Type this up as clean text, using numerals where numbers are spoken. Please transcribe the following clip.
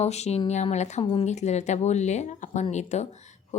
मावशींनी आम्हाला थांबवून घेतलेलं, त्या बोलले आपण इथं.